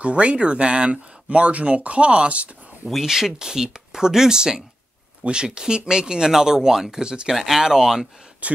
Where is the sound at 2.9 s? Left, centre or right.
Centre.